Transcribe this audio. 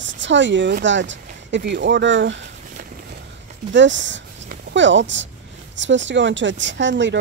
Tell you that if you order this quilt, it's supposed to go into a 10-liter